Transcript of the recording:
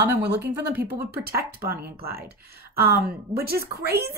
And were looking for them, people would protect Bonnie and Clyde, which is crazy.